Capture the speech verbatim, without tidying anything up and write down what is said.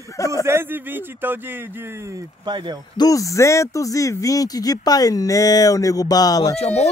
duzentos e vinte então de, de painel. duzentos e vinte de painel, nego bala.